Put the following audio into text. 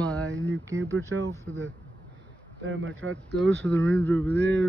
My new camper shell for the bed of my truck. Those are the rims over there.